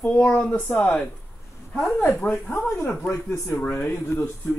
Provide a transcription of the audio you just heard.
4 on the side. How am I going to break this array into those two